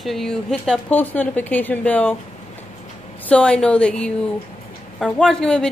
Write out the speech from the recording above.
Sure you hit that post notification bell so I know that you are watching my